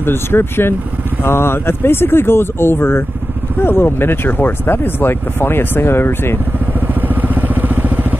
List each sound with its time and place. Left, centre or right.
0.0 s speech: left
6.9 s vehicle: right